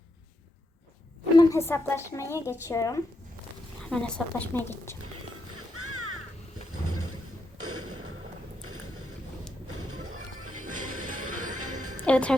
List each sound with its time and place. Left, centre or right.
1.4 s a woman's voice: centre
5.0 s music: right
6.7 s a sound: right
9.6 s music: right
12.0 s a woman's voice: centre